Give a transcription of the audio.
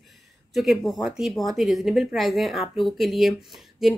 जो कि बहुत ही रीज़नेबल प्राइस हैं आप लोगों के लिए। जिन।